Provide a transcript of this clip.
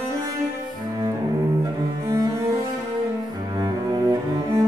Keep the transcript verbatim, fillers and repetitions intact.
(no speech)